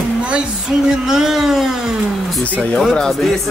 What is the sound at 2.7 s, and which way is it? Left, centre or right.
Speech, centre.